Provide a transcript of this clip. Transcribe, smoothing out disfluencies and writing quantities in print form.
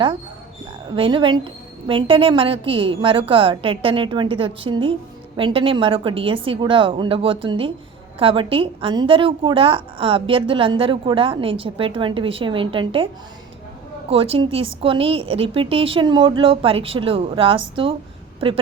వెంటనే మనకి మరొక టెట్ అనేటువంటిది వచ్చింది. వెంటనే మరొక డిఎస్సి కూడా ఉండబోతుంది. కాబట్టి అందరూ కూడా, అభ్యర్థులందరూ కూడా నేను చెప్పేటువంటి విషయం ఏంటంటే, కోచింగ్ తీసుకొని రిపిటేషన్ మోడ్లో పరీక్షలు రాస్తూ ప్రిపరేషన్.